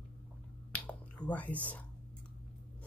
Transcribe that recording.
Rice.